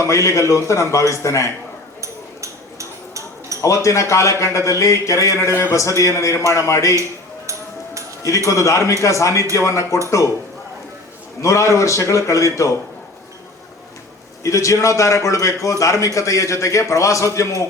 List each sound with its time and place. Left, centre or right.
0.0 s a man's voice: left
2.0 s a sound: right
3.6 s a man's voice: left
5.4 s a man's voice: left
8.4 s a man's voice: left
11.4 s a man's voice: left
14.4 s a man's voice: left